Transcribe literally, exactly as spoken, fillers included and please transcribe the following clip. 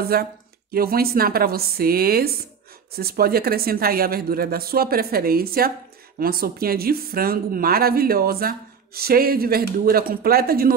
Que eu vou ensinar para vocês. Vocês podem acrescentar aí a verdura da sua preferência. Uma sopinha de frango maravilhosa, cheia de verdura, completa de